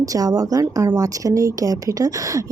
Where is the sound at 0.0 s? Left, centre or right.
Right.